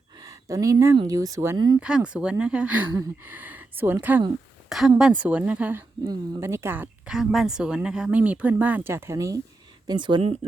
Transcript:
ตอนนี้นั่งอยู่สวนข้างสวนนะคะ สวนข้างข้างบ้านสวนนะคะบรรยากาศข้างบ้านสวนนะคะ ไม่มีเพื่อนบ้านจากแถวนี้ เป็นสวน